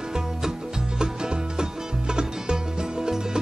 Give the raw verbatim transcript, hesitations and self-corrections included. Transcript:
(no speech)